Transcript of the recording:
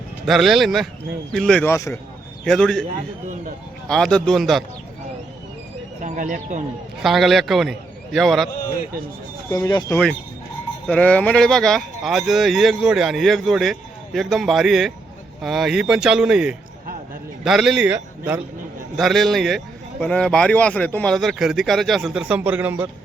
धरलेले आहेत ना? नाही. पिल्ल आहेत वासरं. या जोडी. दोन दात. आदत दोन दात. सांगायला 51. सांगायला 51 आहे. या वरात कमी जास्त होईल. तर मंडळी बघा, आज ही एक जोड आहे आणि ही एक जोड आहे, एकदम भारी आहे. ही पण चालू नाही आहे. हा, धरले. धरलेली आहे का? धरलेली नाही आहे, पण भारी वासर आहे. तुम्हाला जर खरेदी करायची असेल तर संपर्क नंबर.